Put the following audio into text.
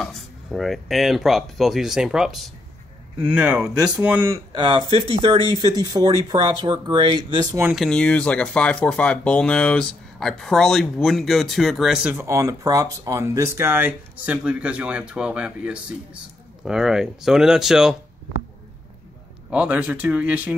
Right. And props. Both use the same props? No. This one, 50-30, 50-40 props work great. This one can use like a 545 bullnose. I probably wouldn't go too aggressive on the props on this guy simply because you only have 12 amp ESCs. All right. So in a nutshell, well, there's your two ESC.